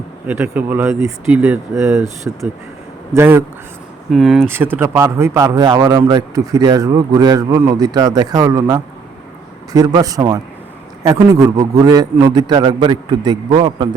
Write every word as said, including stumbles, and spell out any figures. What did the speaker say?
এটাকে বলা হয় যে স্টিলের সেতু। যাই হোক, সেতুটা পার হই, পার হয়ে আবার আমরা একটু ফিরে আসবো, ঘুরে আসবো। নদীটা দেখা হলো না, ফিরবার সময় এখনই ঘুরবো, ঘুরে নদীটা আর একবার একটু দেখবো আপনাদের।